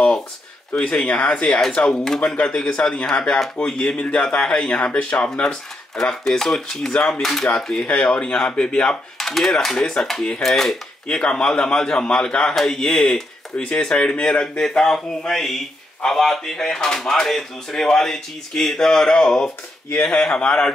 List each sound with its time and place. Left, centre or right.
0.7 s speech: centre
5.3 s speech: centre
7.8 s speech: left
9.2 s speech: centre
12.5 s speech: centre